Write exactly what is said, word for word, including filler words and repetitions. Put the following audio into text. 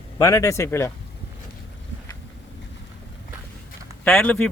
Bonnet వేసి పిల్ల. టైర్లు.